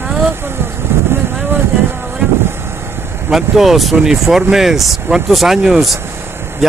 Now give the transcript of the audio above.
Con los uniformes nuevos, ya era hora. ¿Cuántos uniformes, cuántos años ya?